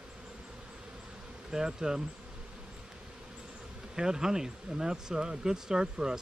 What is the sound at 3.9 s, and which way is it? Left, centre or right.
Speech, right.